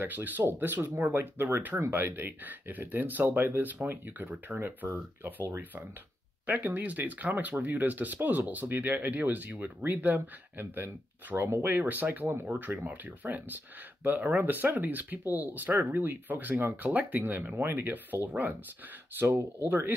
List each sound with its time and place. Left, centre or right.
0.0 s speech: right
6.4 s speech: right